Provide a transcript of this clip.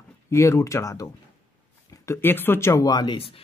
ये रूट चढ़ा दो, तो 144।